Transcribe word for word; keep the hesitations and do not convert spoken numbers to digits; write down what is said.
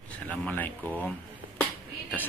Assalamualaikum. Kita.